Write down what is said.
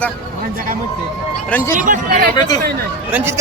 Ranjit, Ranjit.